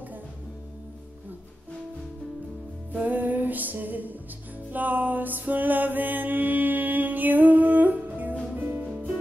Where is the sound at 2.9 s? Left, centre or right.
Right.